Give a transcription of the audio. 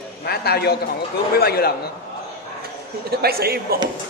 Má tao vô cái phòng cấp cứu không biết bao nhiêu lần nữa. Bác sĩ im mồm.